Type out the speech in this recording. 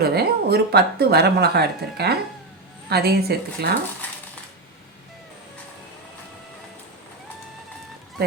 ஒரு 10 வரமிளகா எடுத்திருக்கேன், அதையும் சேர்த்துக்கலாம். இப்போ